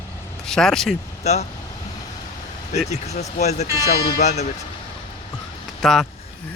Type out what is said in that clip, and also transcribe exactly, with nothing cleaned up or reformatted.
Шершень? Та. Я тільки що з поїзда кричав Рубенович. Та.